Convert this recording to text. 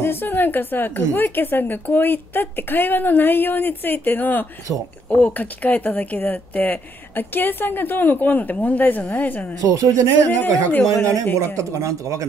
でさ、なんかさ、籠池さんがこう言ったって会話の内容についてのを書き換えただけであって、昭恵さんがどうのこうのって問題じゃないじゃない。そう、それでね、なんか100万円がね、もらったとかなんとかわけ。